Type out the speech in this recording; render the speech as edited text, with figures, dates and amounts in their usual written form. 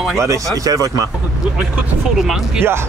Warte, ich helfe euch mal. Euch kurz ein Foto machen? Geht? Ja.